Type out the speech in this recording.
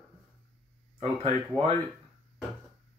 Opaque white.